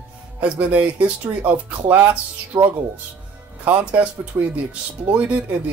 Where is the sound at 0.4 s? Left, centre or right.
Centre.